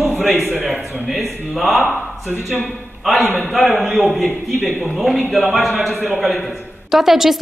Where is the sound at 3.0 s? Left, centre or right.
Centre.